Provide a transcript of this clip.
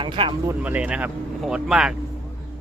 ข้ามรุ่นมาเลยนะครับ โหดมาก